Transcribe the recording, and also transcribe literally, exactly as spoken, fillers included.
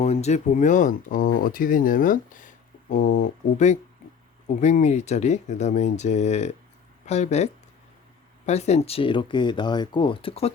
어, 이제 보면 어, 어떻게 되냐면 어, 오백, 오백 밀리리터짜리, 그 다음에 이제 팔백, 팔 센티미터 이렇게 나와 있고 특허.